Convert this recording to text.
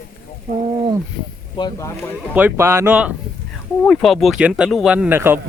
โอ้ ปล่อยปลาเนาะ โอ้ยพ่อบัวเขียนตะลุวันนะครับ